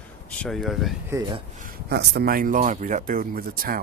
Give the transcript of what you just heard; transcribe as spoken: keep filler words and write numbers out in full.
Show you over here. That's the main library, that building with the tower.